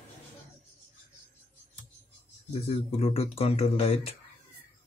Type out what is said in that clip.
This is Bluetooth control light.